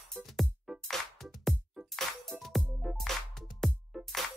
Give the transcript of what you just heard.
(no speech)